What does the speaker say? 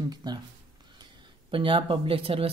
की तरफ। Punjab public service.